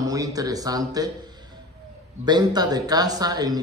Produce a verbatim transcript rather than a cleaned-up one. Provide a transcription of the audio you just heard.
Muy interesante. Venta de casa en